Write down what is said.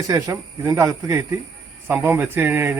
ശേഷം ഇതിന്റെ അകത്ത് കയറ്റി സംഭവം വെച്ച് കഴിഞ്ഞ്.